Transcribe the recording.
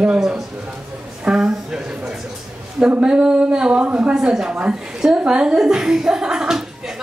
啊？没有，我要很快速的讲完，就是反正就是这个。